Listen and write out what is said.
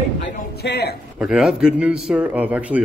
I don't care. Okay, I have good news, sir. I've actually